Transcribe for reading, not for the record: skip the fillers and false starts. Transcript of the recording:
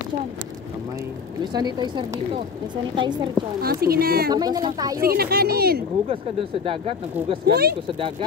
Dyan. Kamay. May sanitizer dito. May sanitizer dyan. Ah, sige na. Kamay na lang tayo. Sige na, kanin. Naghugas ka doon sa dagat, naghugas ganito sa dagat.